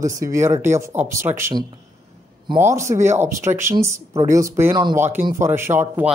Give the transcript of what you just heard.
The severity of obstruction. More severe obstructions produce pain on walking for a short while.